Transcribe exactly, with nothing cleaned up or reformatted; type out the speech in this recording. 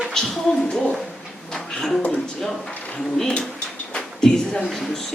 처음으로 아론이지요. 아론이 대제사장직을.